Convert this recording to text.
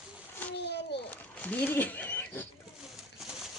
Biryani.